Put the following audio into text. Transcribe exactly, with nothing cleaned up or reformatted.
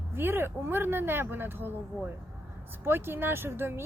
Віри у мирне небо над головою, спокій наших домів.